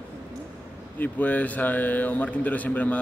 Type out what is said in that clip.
Y pues Omar Quintero siempre me ha